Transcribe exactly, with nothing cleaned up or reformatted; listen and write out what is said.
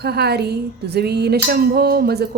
हारी तुजवीन शंभो मज.